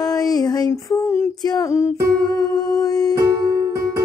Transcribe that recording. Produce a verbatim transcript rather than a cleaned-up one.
Hạnh phúc chẳng vui.